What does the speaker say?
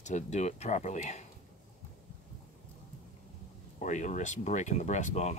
to do it properly, or you'll risk breaking the breastbone.